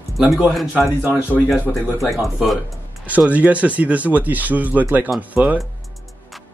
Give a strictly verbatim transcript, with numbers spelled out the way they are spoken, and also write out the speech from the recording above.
Let me go ahead and try these on and show you guys what they look like on foot. So as you guys can see, this is what these shoes look like on foot.